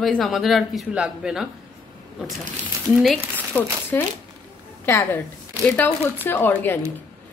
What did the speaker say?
আমাদের আর কিছু লাগবে না। আচ্ছা, নেক্সট হচ্ছে ক্যারেট, এটাও হচ্ছে অর্গ্যানিক।